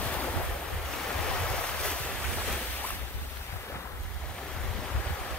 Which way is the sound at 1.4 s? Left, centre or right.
Centre.